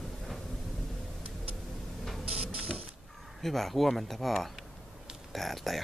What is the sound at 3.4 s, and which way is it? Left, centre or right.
Speech, centre.